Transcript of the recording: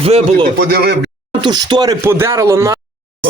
Вибило. Ти подиви, Тут штори подерло на.